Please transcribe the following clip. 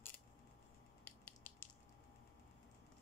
(no speech)